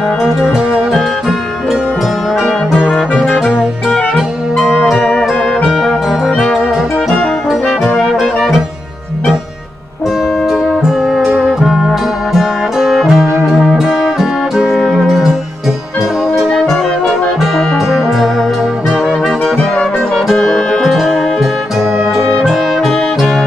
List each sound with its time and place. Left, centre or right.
0.4 s music: centre
2.4 s music: centre
4.6 s music: centre
4.9 s music: centre
5.2 s music: centre
8.2 s music: centre
10.8 s music: centre
17.4 s brass instrument: centre
20.2 s music: centre